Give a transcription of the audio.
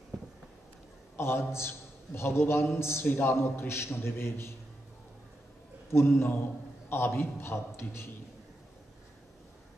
আজ ভগবান শ্রীরামকৃষ্ণদেবের পুণ্য আবির্ভাব তিথি।